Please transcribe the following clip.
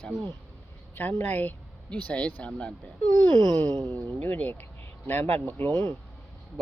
3 ไร่ อยู่ไส3 ล้าน 8 อยู่นี่หน้าบ้านบักหลง